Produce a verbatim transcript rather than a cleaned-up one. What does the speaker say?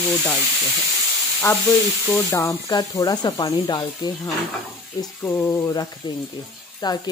वो डाल दिया है। अब इसको डांप कर थोड़ा सा पानी डाल के हम इसको रख देंगे ताकि।